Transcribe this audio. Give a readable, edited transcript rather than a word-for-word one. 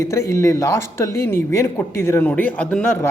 ಇಲ್ಲಿ ಲಾಸ್ಟಲ್ಲಿ ನೀವೇನು ಕೊಟ್ಟಿದ್ದೀರ ನೋಡಿ, ಅದನ್ನು.